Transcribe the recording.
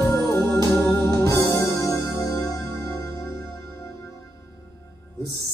The